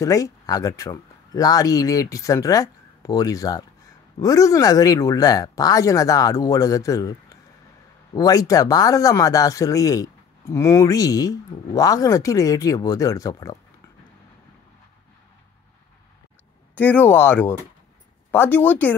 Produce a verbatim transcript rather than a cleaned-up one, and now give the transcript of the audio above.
சிலை அகற்றம். லாரியில் ஏற்றி சென்ற போலீசார். விருதுநகரில் உள்ள பாஜனதா அலுவலகத்தில் வைத்த பாரத மாதா சிலையை மூடி வாகனத்தில் ஏற்றிய போது எடுத்த படம். திருவாரூர் பதிவு திரு.